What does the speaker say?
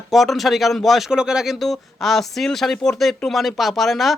Cotton sari, কারণ বয়স্ক লোকেরা কিন্তু সিল্ক শাড়ি পরতে একটু মানে পারে না।